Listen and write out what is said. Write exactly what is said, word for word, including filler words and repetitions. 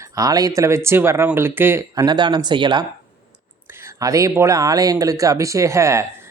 ஆலயத்தில் வச்சு வர்றவங்களுக்கு அன்னதானம் செய்யலாம். அதே போல் ஆலயங்களுக்கு அபிஷேக.